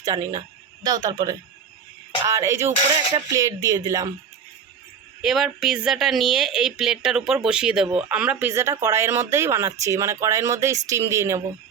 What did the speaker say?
জানি না, দাও তারপরে। আর এই যে উপরে একটা প্লেট দিয়ে দিলাম। এবার পিৎজাটা নিয়ে এই প্লেটটার উপর বসিয়ে দেবো। আমরা পিৎজাটা কড়াইয়ের মধ্যেই বানাচ্ছি, মানে কড়াইয়ের মধ্যেই স্টিম দিয়ে নেব।